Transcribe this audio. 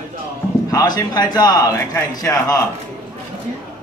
好，先拍照来看一下哈。